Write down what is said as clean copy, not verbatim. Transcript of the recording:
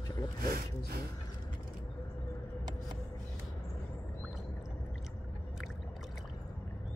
Chả lấp hết xuống dưới.